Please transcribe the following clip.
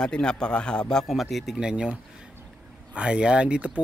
Natin napakahaba kung matitignan nyo. Ayan, dito po.